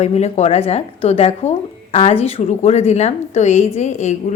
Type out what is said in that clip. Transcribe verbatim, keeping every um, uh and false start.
মিলে করা যাক। তো দেখো, আজই শুরু করে দিলাম। তো এই যে এগুলো।